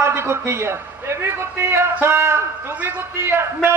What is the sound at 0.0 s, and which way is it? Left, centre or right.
A man's voice, right.